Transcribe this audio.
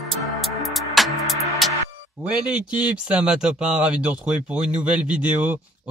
Ouais l'équipe, c'est Top 1, ravi de vous retrouver pour une nouvelle vidéo.